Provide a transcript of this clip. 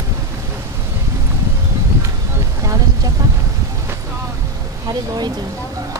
Now there's a jump off. How did Lori do?